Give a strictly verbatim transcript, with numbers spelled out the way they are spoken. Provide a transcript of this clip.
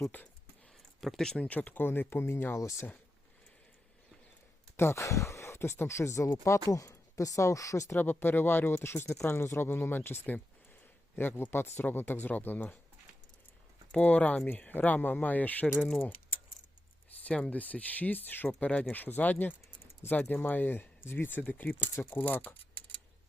Тут практично нічого такого не помінялося. Так, хтось там щось за лопату писав, щось треба переварювати, щось неправильно зроблено, менше з тим. Як лопата зроблена, так зроблена. По рамі. Рама має ширину сімдесят шість, що передня, що задня. Задня має звідси, де кріпиться кулак.